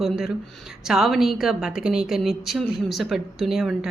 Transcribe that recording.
కొందరు చావనీక బతకనీక నిత్యం హింస పడుతూనే ఉంటారు.